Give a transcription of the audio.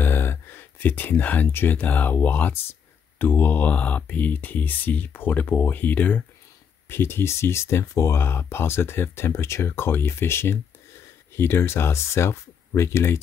The 1500 watts dual PTC portable heater. PTC stands for positive temperature coefficient. Heaters are self-regulating.